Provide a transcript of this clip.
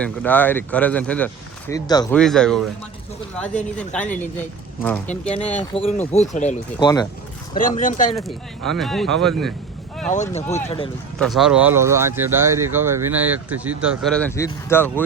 Direct ઘરે જઈને થઈ જાય, સીધા હુઈ જાય હવે. છોકરી આજે નહીં જાય ને કાલે નહીં જાય. કેમ કે એને છોકરીનું ભૂત ચડેલું છે. કોને? પ્રેમ પ્રેમ કાંઈ નથી. આને આવાજ ને. આવાજ ને ભૂત ચડેલું છે. તો સારું, હાલો, તો અહીંથી ડાયરેક્ટ હવે વિનાયક થી સીધા ઘરે જઈને સીધા હુઈ.